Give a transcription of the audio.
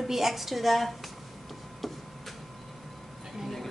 Be x to the